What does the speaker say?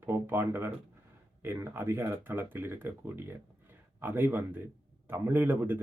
போப்பாண்டவர் என் அதிகாரத்தளத்தில் இருக்கக்கூடிய அதை வந்து தமிழீழ விடுதலை.